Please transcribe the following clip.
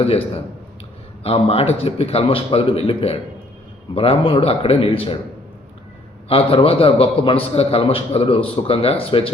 అందజేస్తాను. ఆ మాట చెప్పి కల్మషపాదుడు వెళ్ళిపోయాడు. బ్రాహ్మణుడు అక్కడే నిలిచాడు. ఆ తర్వాత గొప్ప మనసు గల కల్మషపాదుడు సుఖంగా స్వేచ్ఛ.